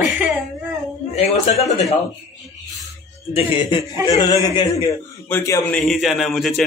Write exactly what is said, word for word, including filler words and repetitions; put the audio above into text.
एक बार शकल तो दिखाओ। देखिए रो रो के कैसे बोल के अब नहीं जाना मुझे।